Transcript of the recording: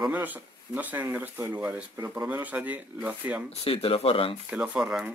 Por lo menos, no sé en el resto de lugares, pero por lo menos allí lo hacían. Sí, te lo forran. Te lo forran.